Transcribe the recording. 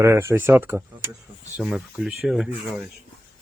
60. Все ми включили. Обіжаєш.